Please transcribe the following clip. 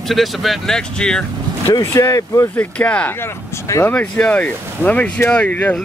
To this event next year. Touche Pussycat. Let me show you. Let me show you. Just.